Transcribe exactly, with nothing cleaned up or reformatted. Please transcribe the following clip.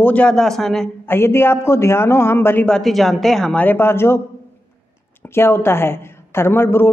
बहुत ज़्यादा आसान है। यदि आपको ध्यान हो, हम भली भांति जानते हैं हमारे पास जो क्या होता है थर्मल।